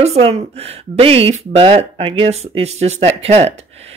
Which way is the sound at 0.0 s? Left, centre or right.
Right.